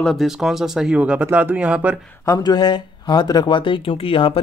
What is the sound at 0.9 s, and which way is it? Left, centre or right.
Speech, right.